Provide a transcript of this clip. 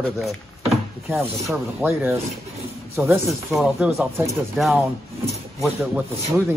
Of the camera, the curve of the blade is. So what I'll do is I'll take this down with the smoothing.